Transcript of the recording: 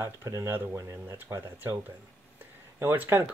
To put another one in, that's why that's open. And what's kind of